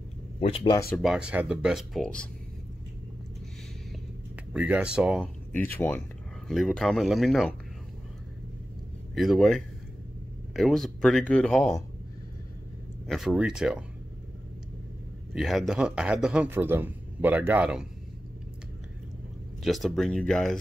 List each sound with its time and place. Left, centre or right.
0.4 s speech: left
0.7 s speech: centre
1.0 s a man's voice: centre
4.6 s a man's voice: centre
5.5 s speech: centre
9.1 s a man's voice: centre
13.0 s a man's voice: centre
15.3 s a man's voice: centre
19.6 s a man's voice: centre